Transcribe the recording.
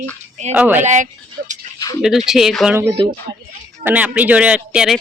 અવાય. બધું છે ઘણું બધું, અને આપણી જોડે અત્યારે.